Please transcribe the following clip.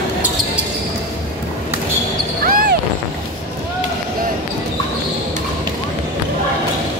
Ay!